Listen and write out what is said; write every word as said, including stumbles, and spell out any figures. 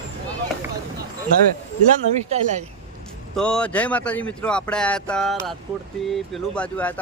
નવી દિલા નવી સ્ટાઇલ આવી. તો જય માતાજી મિત્રો, આપણે આવ્યા હતા રાજકોટથી પેલું બાજુ આવ્યા હતા.